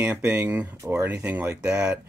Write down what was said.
Camping or anything like that.